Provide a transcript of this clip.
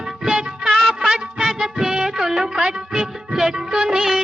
చెట్టా పట్టగ చేతులు పట్టి చెట్టు.